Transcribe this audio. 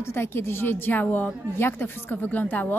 Tutaj kiedyś działo, jak to wszystko wyglądało.